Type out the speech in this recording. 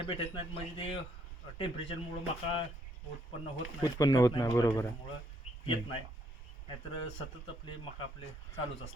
भेटत नाहीत म्हणजे ते टेम्परेचरमुळं मका उत्पन्न होत नाही. उत्पन्न होत नाही, बरोबर आहे. त्यामुळं येत नाही, नाहीतर सतत आपले मका आपले चालूच असतात.